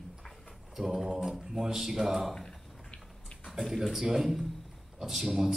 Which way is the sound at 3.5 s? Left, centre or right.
Centre.